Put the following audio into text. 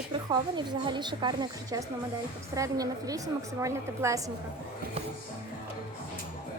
Прихований, взагалі шикарна, якщо чесно, моделька. Всередині на флісі максимально теплесенька.